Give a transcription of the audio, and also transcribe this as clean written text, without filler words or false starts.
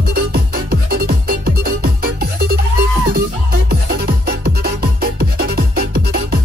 (no speech)